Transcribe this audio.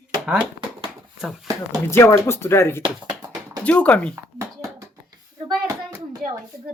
हा, चल, मी जेवायला बसतो डायरेक्ट इथं. जेवू का मी? इकडं बाहेर जायचं जेवायचं.